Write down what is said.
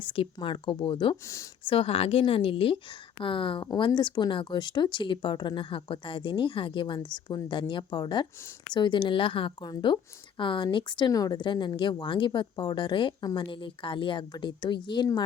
Skip ಮಾಡ್ಕೋಬೋದು. So ಹಾಗೆ ನಾನಿಲ್ಲಿ 1 ಸ್ಪೂನ್ ಆಗುವಷ್ಟು ಚಿಲ್ಲಿ ಪೌಡ್ರನ್ನು ಹಾಕ್ಕೋತಾ ಇದ್ದೀನಿ. ಹಾಗೆ 1 ಸ್ಪೂನ್ ಧನಿಯಾ ಪೌಡರ್. ಸೊ ಇದನ್ನೆಲ್ಲ ಹಾಕ್ಕೊಂಡು ನೆಕ್ಸ್ಟ್ ನೋಡಿದ್ರೆ ನನಗೆ ವಾಂಗಿಬಾತ್ ಪೌಡರೇ ಮನೇಲಿ ಖಾಲಿ ಆಗಿಬಿಟ್ಟಿತ್ತು. ಏನು.